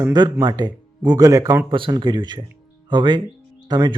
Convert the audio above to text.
સંદર્ભ માટે Google account પસંદ કર્યું છે. હવે તમે.